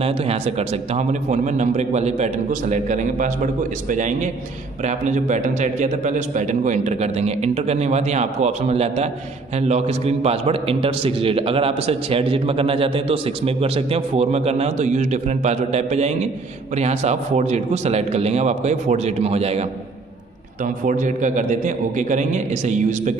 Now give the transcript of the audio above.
है तो यहाँ से कर सकते हो। हम अपने फ़ोन में नंबर एक वाले पैटर्न को सेलेक्ट करेंगे, पासवर्ड को इस पर जाएंगे और आपने जो पैटर्न सेट किया था पहले उस पैटर्न को एंटर कर देंगे। एंटर करने के बाद यहाँ आपको ऑप्शन मिल जाता है lock screen password enter 6 digit। अगर आप इसे 6 डिजिट में करना चाहते हैं तो 6 में भी कर सकते हैं, 4 में करना है तो use different password type पे जाएंगे और यहाँ से आप 4 डिजिट को सेलेक्ट कर लेंगे। अब आपका ये 4 डिजिट में हो जाएगा। तो हम 4 डिजिट का कर देते हैं, ओके करेंगे, इसे यूज़ पे।